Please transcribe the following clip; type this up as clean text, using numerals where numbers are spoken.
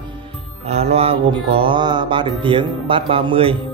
Loa gồm có 3 đường tiếng, bass 30,